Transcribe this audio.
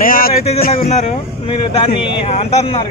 రవితేజ లాగా ఉన్నారు మీరు, దాన్ని అంటున్నారు.